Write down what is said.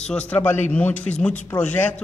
Pessoas, trabalhei muito, fiz muitos projetos.